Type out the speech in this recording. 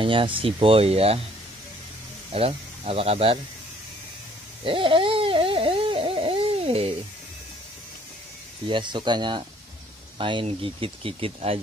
Namanya si Boy ya. Halo, apa kabar? Dia sukanya main gigit-gigit aja.